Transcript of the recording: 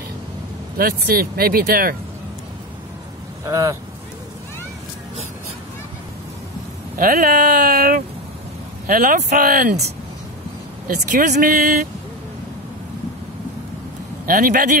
Let's see, maybe there. Hello? Hello, friend. Excuse me. Anybody?